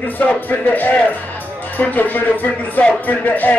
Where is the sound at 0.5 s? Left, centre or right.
Left.